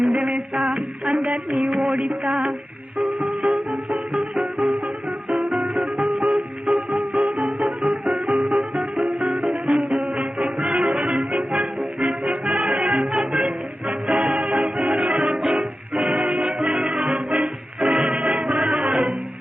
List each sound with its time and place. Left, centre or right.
0.0 s music: right